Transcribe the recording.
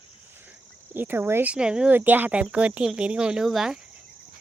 इथं वैष्णवी होती हातात कोथिंबीर घेऊन उभा.